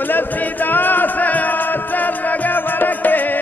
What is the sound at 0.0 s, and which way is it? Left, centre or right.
Music, left.